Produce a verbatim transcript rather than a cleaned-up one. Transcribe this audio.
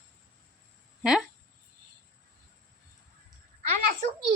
હે? આના સુકી.